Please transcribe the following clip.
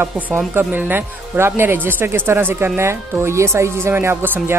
आपको फॉर्म कब मिलना है और आपने रजिस्टर किस तरह से करना है। तो ये सारी चीज़ें मैंने आपको समझा।